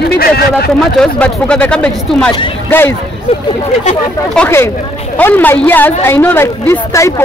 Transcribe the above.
Pity for the tomatoes, but for the cabbage is too much. Guys, okay, all my years, I know that this type.